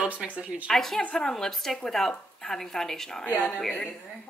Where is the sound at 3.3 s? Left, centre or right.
Left.